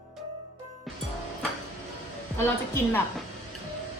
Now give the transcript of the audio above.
แล้วเราจะกินแบบ